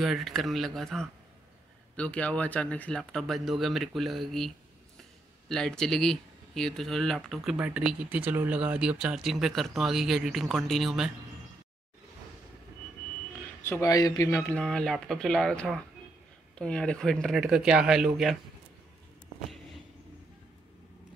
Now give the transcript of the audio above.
Edit करने लगा था तो क्या हुआ, अचानक से लैपटॉप बंद हो गया। मेरे को लगा कि लाइट चली गई, ये तो चलो लैपटॉप की बैटरी की थी, चलो लगा दी, अब चार्जिंग पे करता हूँ, आगे की एडिटिंग कंटिन्यू मैं। सो गाइस अभी मैं अपना लैपटॉप चला रहा था तो यहाँ देखो इंटरनेट का क्या हाल हो गया।